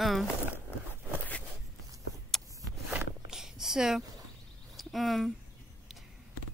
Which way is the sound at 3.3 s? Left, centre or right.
Centre.